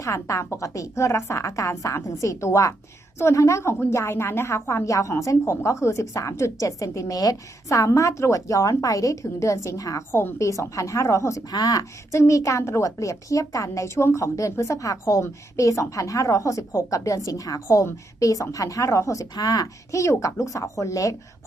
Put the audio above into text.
ทานตามปกติเพื่อรักษาอาการ 3-4 ตัว ส่วนทางด้านของคุณยายนั้นนะคะ ความยาวของเส้นผมก็คือ 13.7 เซนติเมตร สามารถตรวจย้อนไปได้ถึงเดือนสิงหาคมปี 2565 จึงมีการตรวจเปรียบเทียบกันในช่วงของเดือนพฤษภาคม ปี 2566 กับเดือนสิงหาคม ปี 2565 ที่อยู่กับลูกสาวคนเล็ก